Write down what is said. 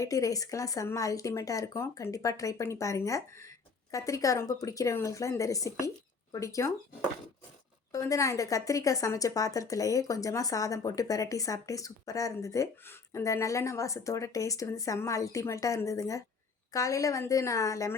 Variety ரைஸ்க்கெலாம் செம்ம அல்டிமேட்டாக இருக்கும். கண்டிப்பாக ட்ரை பண்ணி பாருங்கள். கத்திரிக்காய் ரொம்ப பிடிக்கிறவங்களுக்குலாம் இந்த ரெசிபி பிடிக்கும். இப்போ வந்து நான் இந்த கத்திரிக்காய் சமைச்ச பாத்திரத்துலையே கொஞ்சமாக சாதம் போட்டு பெரட்டி சாப்பிட்டே சூப்பராக இருந்தது. அந்த நல்லெண்ணெய் வாசத்தோட டேஸ்ட்டு வந்து செம்ம அல்டிமேட்டாக இருந்ததுங்க. காலையில் வந்து நான் லெமன்.